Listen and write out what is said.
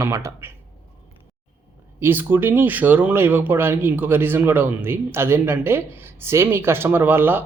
అన్నమాట. ఈ స్కూటీని షోరూంలో ఇవ్వకపోవడానికి ఇంకొక రీజన్ కూడా ఉంది. అదేంటంటే సేమ్ ఈ కస్టమర్ వాళ్ళ